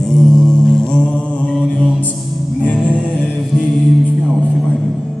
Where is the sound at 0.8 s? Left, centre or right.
Centre.